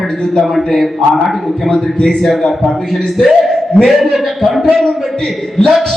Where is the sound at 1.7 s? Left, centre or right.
Centre.